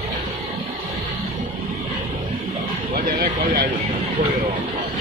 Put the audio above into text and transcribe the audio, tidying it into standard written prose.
嗰隻咧，嗰隻係龍門區喎。